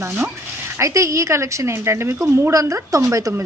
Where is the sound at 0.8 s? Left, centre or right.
Right.